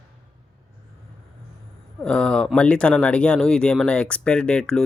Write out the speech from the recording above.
మళ్ళీ తనని అడిగాను, ఇదేమైనా ఎక్స్పైరీ డేట్లు.